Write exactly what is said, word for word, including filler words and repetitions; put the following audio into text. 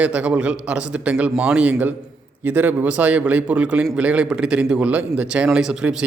தகவல்கள், அரசு திட்டங்கள், மானியங்கள், இதர விவசாய விளைபொருட்களின் விலைகளை பற்றி தெரிந்து கொள்ள இந்த சேனலை சப்ஸ்கிரைப்.